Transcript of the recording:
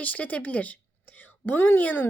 işletebilir. Bunun yanında.